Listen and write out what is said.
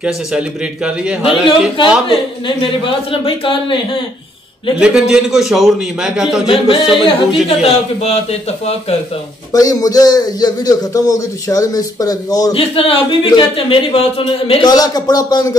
कैसे सेलिब्रेट कर रही है। हालांकि आप नहीं, मेरी बात सुन भाई, कर रहे हैं, लेकिन जिनको शऊर नहीं, मैं कहता हूँ जिनको समझ बूझ नहीं है। आपकी बात इत्तेफाक करता हूँ भाई। मुझे ये वीडियो खत्म होगी तो शायद मैं इस पर और जिस तरह अभी भी कहते हैं, मेरी बात सुने, मेरी काला कपड़ा पहन।